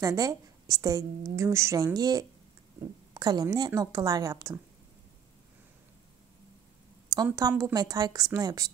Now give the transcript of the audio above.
De işte gümüş rengi kalemle noktalar yaptım. Onu tam bu metal kısmına yapıştırdım.